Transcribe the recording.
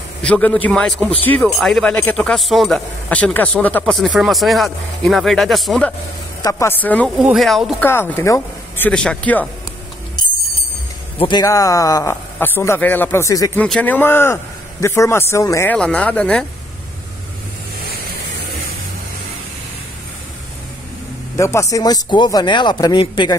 Jogando demais combustível, aí ele vai lá e quer trocar a sonda, achando que a sonda tá passando informação errada. E na verdade a sonda tá passando o real do carro, entendeu? Deixa eu deixar aqui, ó. Vou pegar a sonda velha lá pra vocês verem que não tinha nenhuma deformação nela, nada, né? Daí eu passei uma escova nela pra mim pegar.